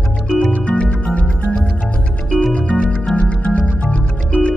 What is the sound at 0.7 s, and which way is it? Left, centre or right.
Music, left.